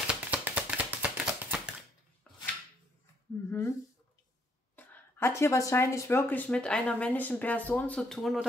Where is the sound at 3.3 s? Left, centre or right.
Left.